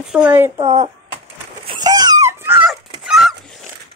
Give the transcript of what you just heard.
Later.